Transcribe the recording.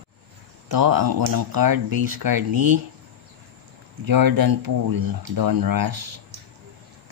Ito ang unang card, base card ni Jordan Poole, Donruss.